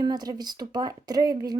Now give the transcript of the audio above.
Відступає, 3 мм.